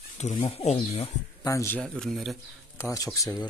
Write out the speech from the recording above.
Durumu olmuyor. Ben jel ürünleri daha çok seviyorum.